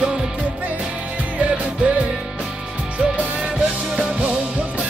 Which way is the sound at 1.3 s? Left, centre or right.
Right.